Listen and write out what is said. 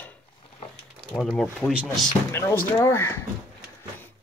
One of the more poisonous minerals there are.